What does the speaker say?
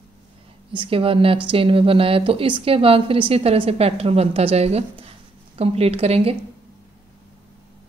इसके बाद next chain में बनाया। तो इसके बाद फिर इसी तरह से पैटर्न बनता जाएगा, कंप्लीट करेंगे।